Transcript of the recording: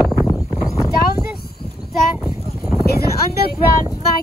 Down the step is an underground.